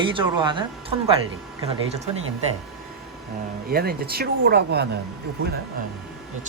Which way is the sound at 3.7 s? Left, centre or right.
Right.